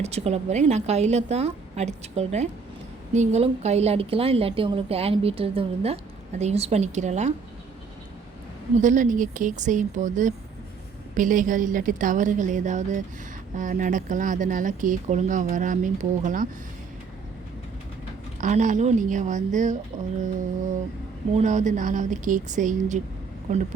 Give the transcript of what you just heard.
அடிச்சுக்கொள்ள போகிறேன். நான் கையில் தான் அடிச்சுக்கொள்கிறேன். நீங்களும் கையில் அடிக்கலாம், இல்லாட்டி உங்களுக்கு ஹேண்ட் பீட்டர் இருந்தால் அதை யூஸ் பண்ணிக்கிறலாம். முதல்ல நீங்கள் கேக் செய்யும் போது பிழைகள் இல்லாட்டி தவறுகள் ஏதாவது நடக்கலாம். அதனால் கேக் ஒழுங்காக வராமையும் போகலாம். ஆனாலும் நீங்கள் வந்து ஒரு மூணாவது நாலாவது கேக் செஞ்சு கொண்டு.